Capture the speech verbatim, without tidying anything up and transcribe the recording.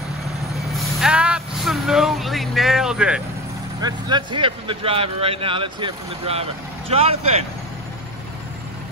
Absolutely nailed it. Let's, let's hear from the driver right now. Let's hear from the driver. Jonathan.